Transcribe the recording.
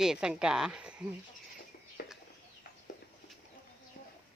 เกตสังกา